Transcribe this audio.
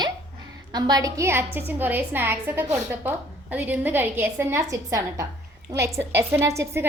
അമ്പാടിക്ക് അച്ഛൻ കുറേ സ്നാക്സ് ഒക്കെ കൊടുത്തപ്പോൾ അത് ഇരുന്ന് കഴിക്കുക. SNR chips ആണ് കേട്ടോ. നിങ്ങൾ SNR chips.